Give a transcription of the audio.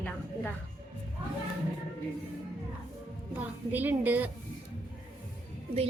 എന്താ ഇതിലുണ്ട്.